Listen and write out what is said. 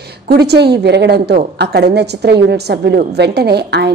కుడి చేయి విరగడంతో అక్కడున్న చిత్ర యూనిట్ సభ్యులు వెంటనే ఆయన